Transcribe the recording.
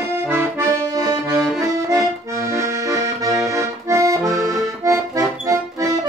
(no speech)